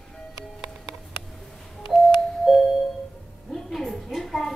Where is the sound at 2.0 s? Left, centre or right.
Centre.